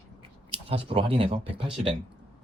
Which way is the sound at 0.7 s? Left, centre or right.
Centre.